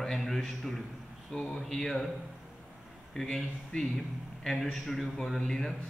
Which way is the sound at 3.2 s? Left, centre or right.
Centre.